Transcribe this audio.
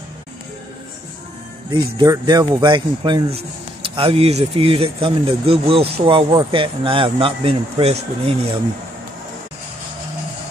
These Dirt Devil vacuum cleaners, I've used a few that come in the Goodwill store I work at, and I have not been impressed with any of them.